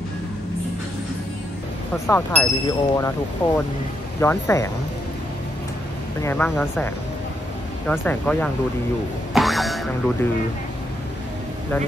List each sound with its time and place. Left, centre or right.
2.0 s speech: centre
6.2 s speech: centre
9.3 s boing: centre